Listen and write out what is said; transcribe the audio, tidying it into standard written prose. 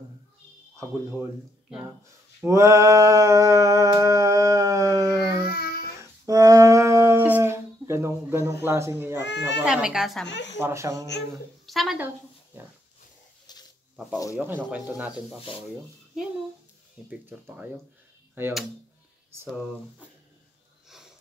Hagulhol na wah! Wah! Ganong klaseng iyak na parang, Sama kasama. Para siyang Sama daw siya. Yeah. Papa Oyo, kinukwento natin Papa Oyo. Yan o. May picture pa kayo. Ayun. So,